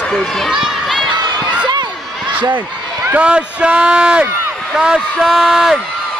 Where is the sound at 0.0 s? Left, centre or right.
Centre.